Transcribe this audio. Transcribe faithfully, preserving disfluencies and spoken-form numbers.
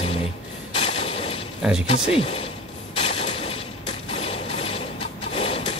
Me, as you can see.